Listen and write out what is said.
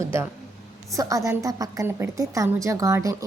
చూద్దాం. సో అదంతా పక్కన పెడితే తనుజ గార్డెన్.